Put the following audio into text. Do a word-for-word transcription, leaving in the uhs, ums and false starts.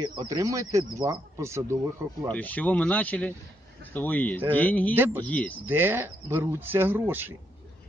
Отримаєте два посадових оклади. То есть с чего мы начали, с того и есть. Деньги Э, де б- есть. Де беруться гроші?